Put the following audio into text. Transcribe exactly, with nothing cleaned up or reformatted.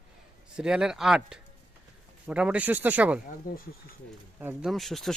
সিরিয়ালের আট, মোটামুটি সুস্থ সবল। একদম সুস্থ সবল। একদম সুস্থ।